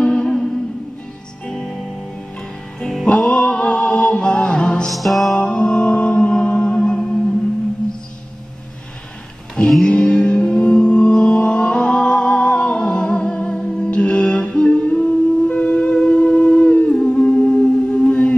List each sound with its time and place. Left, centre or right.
0.0 s music: centre
3.1 s music: left
4.8 s music: centre
5.3 s music: left
9.8 s music: left